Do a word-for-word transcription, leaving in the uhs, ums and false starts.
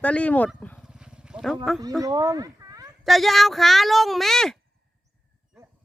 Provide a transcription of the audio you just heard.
ตเตอรี่หมด เอาเอา ตีลง เจ้าจะเอาขาลงไหม